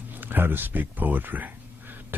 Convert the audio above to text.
How to speak poetry.